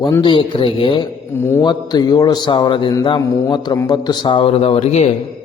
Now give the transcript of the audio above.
1 ಎಕರೆಗೆ 37,000ದಿಂದ 39,000ದವರೆಗೆ.